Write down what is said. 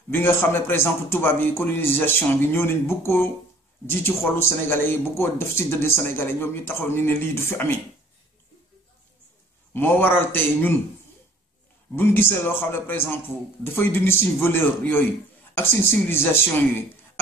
Bi nga xam ne par exemple tubaab yi, colonisation bi ñëw nañ bu ko ji ci xolu Sénégalais yi, bu ko def ci dëdd Sénégalais, ñoom ñu taxaw ni ne lii du fi amee. Moo waral tey ñun buñ gisee loo xam ne par exemple dafay dindi suñ valeur yooyu ak suñ civilisation yooyu.